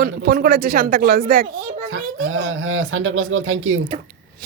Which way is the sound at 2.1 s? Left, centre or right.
Right.